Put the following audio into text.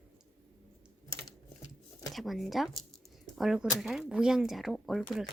자, 먼저 얼굴을 할 모양자로 얼굴을.